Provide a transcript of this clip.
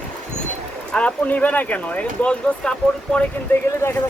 আর আপু নিবে না কেন? 10 গজ কাপড় পরে কিনতে গেলে দেখা যাচ্ছে।